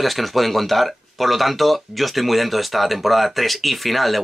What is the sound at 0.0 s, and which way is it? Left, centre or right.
Speech, centre.